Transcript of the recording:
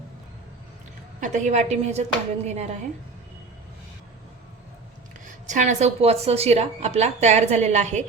आता ही वाटी मी ह्याच्यात घालून घेणार आहे. छान असा उपवास शिरा आपला तयार झालेला आहे.